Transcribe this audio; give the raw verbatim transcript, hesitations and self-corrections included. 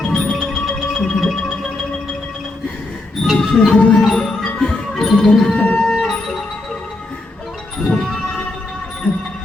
ช่วยด้วย ช่วยด้วย ช่วยด้วย